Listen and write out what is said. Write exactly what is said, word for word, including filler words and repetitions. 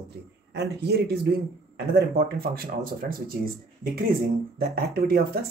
Three. And here it is doing another important function also, friends, which is decreasing the activity of the